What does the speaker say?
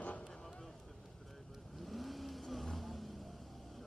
Pay my bills today, but.